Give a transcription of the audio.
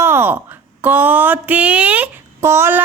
কতে কলা।